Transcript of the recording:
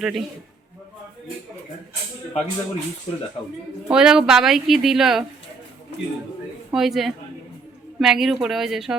Already. Huggies একবার use করে দেখা উচিত। ওই দেখো বাবাই কি দিল, ওই যে ম্যাগির উপরে, ওই যে সব।